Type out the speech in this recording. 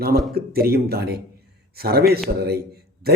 நமக்கு தெரியும் தானே. சரபேஸ்வரரை.